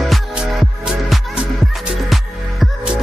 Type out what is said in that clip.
(no speech)